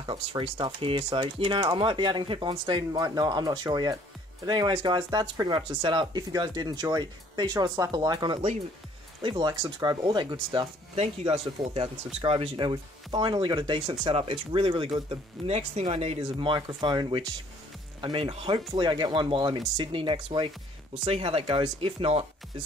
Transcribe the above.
Ops 3 stuff here, so, you know, I might be adding people on Steam, might not, I'm not sure yet. But anyways, guys, that's pretty much the setup. If you guys did enjoy, be sure to slap a like on it, leave a like, subscribe, all that good stuff. Thank you guys for 4,000 subscribers. You know, we've finally got a decent setup. It's really, really good. The next thing I need is a microphone, which, I mean, hopefully I get one while I'm in Sydney next week. We'll see how that goes. If not,